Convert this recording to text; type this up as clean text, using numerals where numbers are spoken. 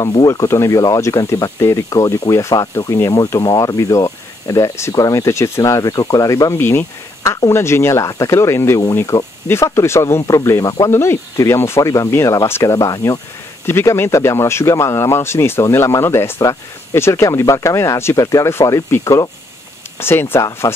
Bambù e il cotone biologico antibatterico di cui è fatto, quindi è molto morbido ed è sicuramente eccezionale per coccolare i bambini, ha una genialata che lo rende unico. Di fatto risolve un problema. Quando noi tiriamo fuori i bambini dalla vasca da bagno, tipicamente abbiamo l'asciugamano nella mano sinistra o nella mano destra e cerchiamo di barcamenarci per tirare fuori il piccolo senza far